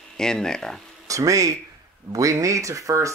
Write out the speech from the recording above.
in there. To me, we need to first